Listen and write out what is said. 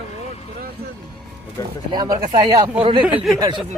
খালি আমার কাছে আইয়া পরনে খালি দেওয়ার সুযোগ।